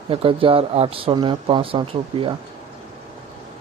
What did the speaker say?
1865 રૂપિયા.